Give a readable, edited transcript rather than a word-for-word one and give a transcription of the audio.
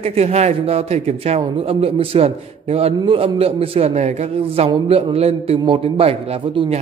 Cách thứ hai, chúng ta có thể kiểm tra bằng nút âm lượng bên sườn. Nếu ấn nút âm lượng bên sườn này, các dòng âm lượng nó lên từ 1 đến 7 thì là Vertu nhá.